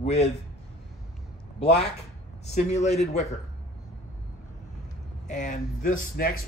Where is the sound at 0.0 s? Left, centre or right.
Centre.